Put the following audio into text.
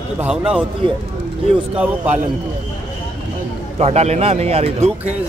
की भावना होती है कि उसका वो पालन करे। तो हटा लेना, नहीं आ रही तो। दुख है।